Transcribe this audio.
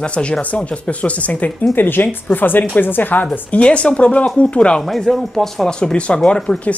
Nessa geração onde as pessoas se sentem inteligentes por fazerem coisas erradas. E esse é um problema cultural, mas eu não posso falar sobre isso agora porque